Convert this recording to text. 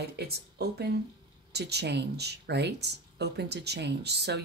It's open to change, right? Open to change. So